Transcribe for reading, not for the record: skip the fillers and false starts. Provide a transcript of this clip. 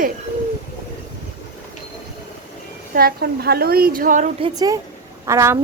তো এখন ভালোই ঝড় উঠেছে, আর আমি।